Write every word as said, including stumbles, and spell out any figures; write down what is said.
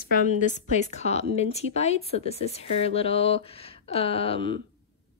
From this place called Minty Bites. So this is her little um,